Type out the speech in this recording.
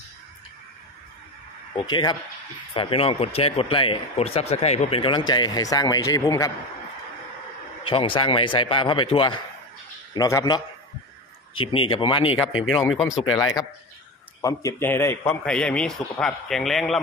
โอเคครับ ฝากพี่น้องกดแชร์กดไลค์กด Subscribe เพื่อเป็นกำลังใจให้ช่างไหมชัยภูมิครับ ช่องช่างไหมสายป่าพาไปทัวร์เนาะครับเนาะ คลิปนี้ก็ประมาณนี้ครับให้พี่น้องมีความสุขหลายๆครับ ความเจ็บอย่าให้ได้ ความไข้อย่าให้มีสุขภาพแข็งแรงร่ำ